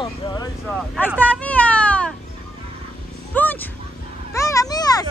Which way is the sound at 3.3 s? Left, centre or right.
Centre.